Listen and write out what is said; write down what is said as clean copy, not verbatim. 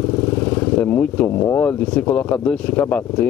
É muito mole, se coloca dois fica batendo.